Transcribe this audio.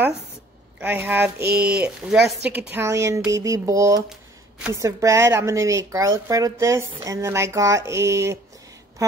I have a rustic Italian baby bowl piece of bread. I'm going to make garlic bread with this. And then I got a